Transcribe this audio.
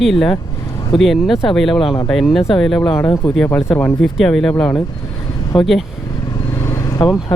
ഇല്ല. പുതിയ NS available ആണ് കേട്ടോ. NS available ആണ്. പുതിയ പൾസർ 150 അവൈലബിൾ ആണ്. ഓക്കെ, അപ്പം.